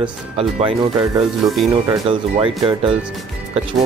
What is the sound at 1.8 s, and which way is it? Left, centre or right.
Speech, right.